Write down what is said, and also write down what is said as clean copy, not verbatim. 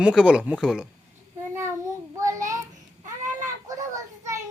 মুখে বলো, মুখে বলো। না, মুখ বলে না না না, কথা বলতে চাই।